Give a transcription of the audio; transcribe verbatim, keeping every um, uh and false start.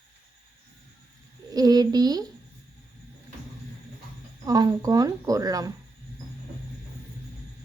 এডি অঙ্কন করলাম।